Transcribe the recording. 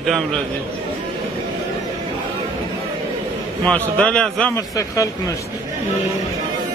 دام راځي. ماشه دا له ځامر څخه خلک نشته.